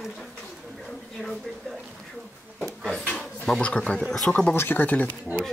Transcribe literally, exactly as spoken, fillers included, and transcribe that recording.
Бабушка Катя. А сколько бабушке Кате лет?